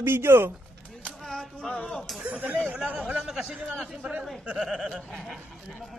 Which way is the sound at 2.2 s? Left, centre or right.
Right.